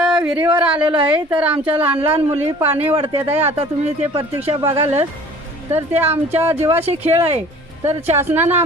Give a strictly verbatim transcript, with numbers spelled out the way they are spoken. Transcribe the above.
विहिरीवर आलेलो आहे, तर आमच्या लहान लहान मुली पाणी वडतेत आहे. आता तुम्ही ते प्रत्यक्ष बघालच, तर ते आमच्या जीवाशी खेळ आहे. तर शासनानं.